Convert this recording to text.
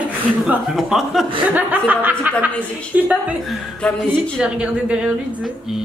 Moi? C'est pas possible, t'es amnésique. T'es amnésique. Il a regardé derrière lui, tu sais.